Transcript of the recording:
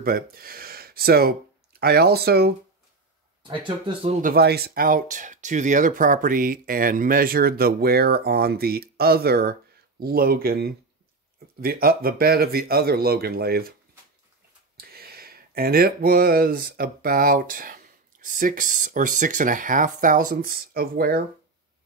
But so I took this little device out to the other property and measured the wear on the other Logan, the bed of the other Logan lathe. And it was about 6 or 6.5 thousandths of wear.